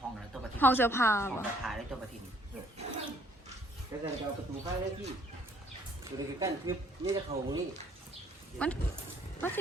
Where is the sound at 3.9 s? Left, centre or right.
Centre.